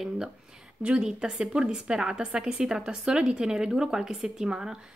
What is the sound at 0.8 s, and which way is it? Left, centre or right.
A woman's voice, centre.